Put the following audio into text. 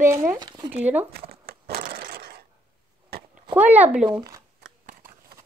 Bene, giro. Quella blu.